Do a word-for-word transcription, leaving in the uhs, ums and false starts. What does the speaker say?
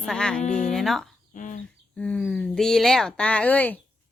สะอาดดีเลยเนาะ อืม อืม ดีแล้วตาเอ้ย